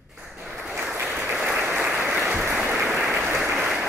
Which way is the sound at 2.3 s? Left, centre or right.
Right.